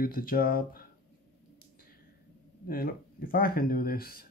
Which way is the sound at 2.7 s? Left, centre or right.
Left.